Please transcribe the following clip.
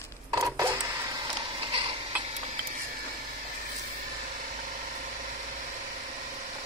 (no speech)